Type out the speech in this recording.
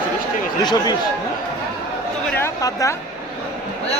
220। কত করে পাবদা?